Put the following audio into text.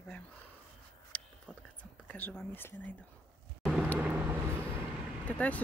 Фоткаться. Покажу вам, если найду. Катаюсь.